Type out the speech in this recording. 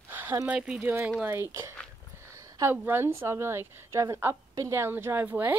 I might be doing like how runs. I'll be like driving up and down the driveway.